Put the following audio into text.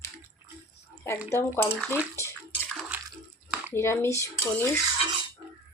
একদম কমপ্লিট নিরামিষ পনির।